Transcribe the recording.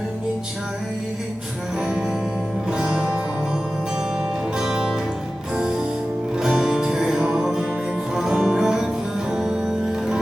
มีใจให้ใคร มาก่อน ไม่เคยยอมในความรักเลย